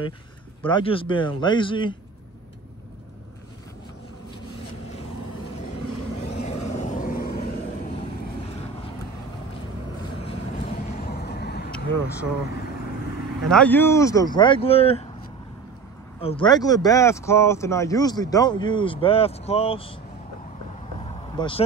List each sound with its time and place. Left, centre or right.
0.6 s speech: centre
6.1 s vehicle: centre
10.1 s vehicle: centre
13.5 s speech: centre
16.2 s speech: centre
21.4 s speech: centre